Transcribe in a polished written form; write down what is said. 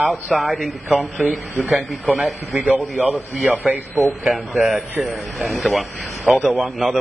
Outside in the country, you can be connected with all the others via Facebook and so on. Also, another.